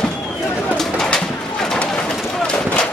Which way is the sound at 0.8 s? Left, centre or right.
Centre.